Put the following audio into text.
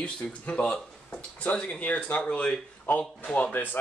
Used to, but so as you can hear, it's not really. I'll pull out this.